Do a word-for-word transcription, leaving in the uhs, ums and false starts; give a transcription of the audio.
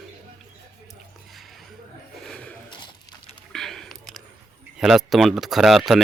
ह्यालाच तर म्हणतात खऱ्या अर्थाने.